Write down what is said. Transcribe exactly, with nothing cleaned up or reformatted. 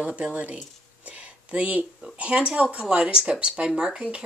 Availability. The handheld kaleidoscopes by Mark and